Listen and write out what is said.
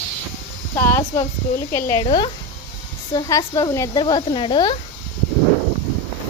సాహస్ బాబు స్కూల్కి వెళ్ళాడు. సుహాస్ బాబు నిద్రపోతున్నాడు.